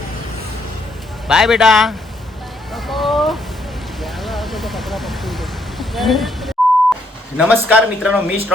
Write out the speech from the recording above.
Bye बेटा. नमस्कार मित्रांनो, मी.